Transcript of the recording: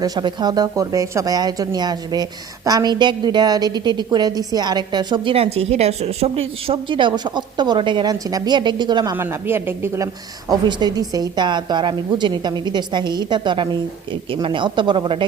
সবাই খাওয়া দাওয়া করবে, সবাই আয়োজন নিয়ে আসবে। তো আমি ডেক দুইটা রেডি টেডি করে দিছি, আর একটা সবজি রাঁধছি। সেটা সবজিটা অবশ্য অত বড় ডেকে রাঁধছি না, বিয়ার ডেক দি করলাম আমার না, বিয়ার ডেক দি করলাম অফিস থেকে দিছে। এটা তো আর আমি বুঝে নিতাম, আমি বিদেশ থাকি, এটা তো আর আমি মানে অত বড় বড় ডেক।